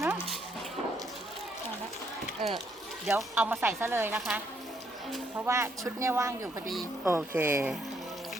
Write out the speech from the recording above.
เออ เดี๋ยวเอามาใส่ซะเลยนะคะ เพราะว่าชุดเนี่ยว่างอยู่พอดี โอเค